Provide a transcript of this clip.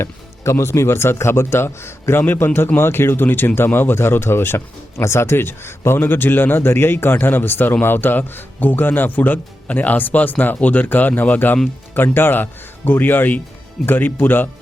કમોસમી વરસાદ ખાબકતા ગ્રામ્ય પંથકમાં ખેડૂતોની ચિંતામાં વધારો થયો છે. આ સાથે જ ભાવનગર જિલ્લાના દરિયાઈ કાંઠાના વિસ્તારોમાં આવતા ઘોઘાના ફુડક અને આસપાસના ઓદરકા, નવાગામ, કંટાળા, ગોરિયાળી, ગરીબપુરા,